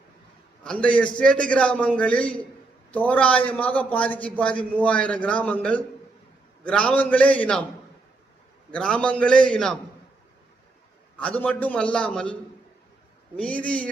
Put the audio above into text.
அந்த எஸ்டேட்டு கிராமங்களில் தோராயமாக பாதிக்கு பாதி 3000 கிராமங்களே இனாம், கிராமங்களே இனாம். அது மட்டும் அல்லாமல் மீதி